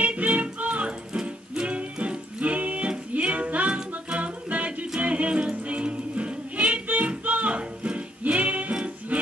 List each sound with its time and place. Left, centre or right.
0.0 s music: right